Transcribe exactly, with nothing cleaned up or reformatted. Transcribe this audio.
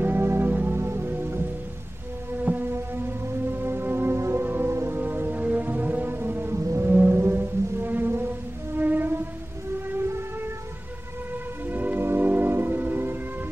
(no speech)